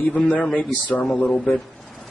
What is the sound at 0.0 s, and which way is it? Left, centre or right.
A man's voice, left.